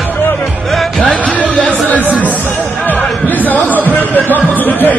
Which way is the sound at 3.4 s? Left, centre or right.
Left.